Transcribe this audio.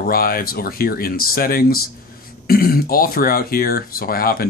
Arrives over here in settings, all throughout here. So if I hop into